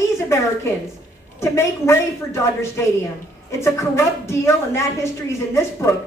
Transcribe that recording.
Americans to make way for Dodger Stadium. It's a corrupt deal, and that history is in this book.